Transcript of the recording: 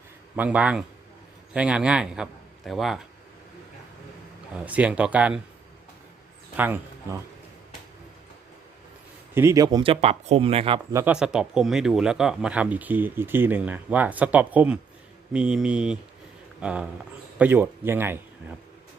บางๆ ใช้งานง่ายครับ แต่ว่า เสี่ยงต่อการ พังเนาะ ทีนี้เดี๋ยวผมจะปรับคมนะครับ แล้วก็ stop คมให้ดูแล้วก็มาทำอีกทีหนึ่งนะว่า stop คม มี ประโยชน์ยังไงนะครับ